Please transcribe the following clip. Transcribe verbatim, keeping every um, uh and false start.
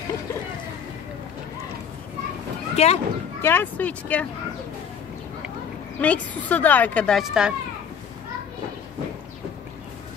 Gel. Gel su iç gel. Max susadı arkadaşlar.